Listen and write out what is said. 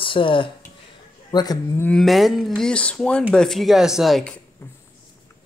Recommend this one, but if you guys like.